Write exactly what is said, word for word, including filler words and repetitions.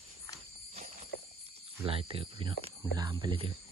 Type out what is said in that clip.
หลายเติบพี่น้องมันลามไปเรื่อยๆ